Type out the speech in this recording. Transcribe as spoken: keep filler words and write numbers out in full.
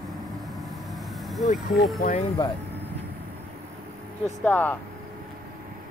Really cool plane, but just uh,